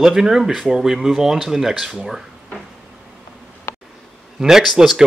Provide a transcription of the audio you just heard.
Living room before we move on to the next floor. Next, let's go